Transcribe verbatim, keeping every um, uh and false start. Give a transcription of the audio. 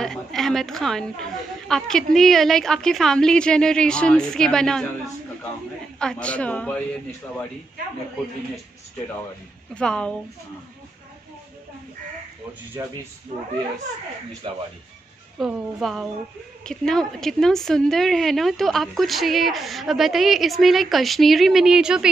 अहमद खान। आप कितने, लाइक आपकी फैमिली जनरेशन्स की बना का काम है। अच्छा। हमारा दो भाई है नेशनल अवार्डी, मैं खुद भी स्टेट अवार्डी। वाओ। और जीजा भी, वो भी है नेशनल अवार्डी। ओह वाओ, कितना कितना सुंदर है ना। तो आप कुछ ये बताइए, इसमें लाइक कश्मीरी मिनिएचर।